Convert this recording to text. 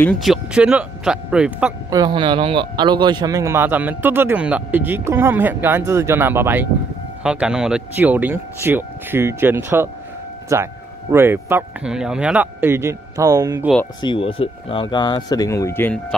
09全车在瑞芳瑞芳鸟通过。啊，如果下面个嘛，咱们多多点我们的以及公号片，感谢支持，就那拜拜。好，感动我的909区间车在瑞芳红鸟频道已经通过4154，然后刚刚405已经。